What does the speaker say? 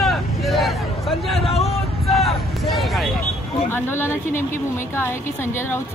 संजय राऊत. आंदोलनाची नेमकी भूमिका आहे की संजय राऊत.